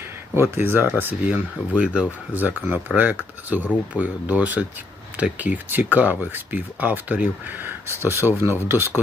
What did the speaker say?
От і зараз він видав законопроект з групою досить таких цікавих співавторів стосовно вдосконалення.